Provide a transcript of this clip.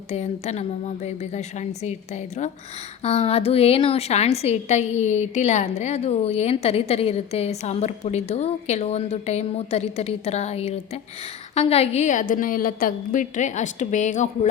ಅಂತ ನಮ್ಮಮ್ಮ ಬೇಗ ಬೇಗ ಶಾಣ್ಸಿ ಇಡ್ತಾಯಿದ್ರು. ಅದು ಏನು ಶಾಣ್ಸಿ ಇಟ್ಟಿಲ್ಲ ಅಂದರೆ ಅದು ಏನು ತರಿ ತರಿ ಇರುತ್ತೆ ಸಾಂಬಾರು ಪುಡಿದು, ಕೆಲವೊಂದು ಟೈಮು ತರಿ ತರಿ ಥರ ಇರುತ್ತೆ. ಹಾಗಾಗಿ ಅದನ್ನು ಎಲ್ಲ ತೆಗ್ದುಬಿಟ್ರೆ ಅಷ್ಟು ಬೇಗ ಹುಳ.